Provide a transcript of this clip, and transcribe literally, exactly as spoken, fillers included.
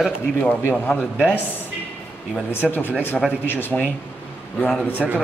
دي B مية بس. يبقى ال receptor في ال extrahepatic tissue اسمه إيه؟ B مية receptor.